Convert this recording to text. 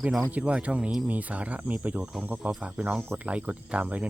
พี่น้องคิดว่าช่องนี้มีสาระมีประโยชน์ผมก็ขอฝากพี่น้องกดไลค์กดติดตามไว้ด้วย